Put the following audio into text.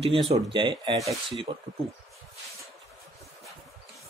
Continuous हो जाए at x is equal to 2।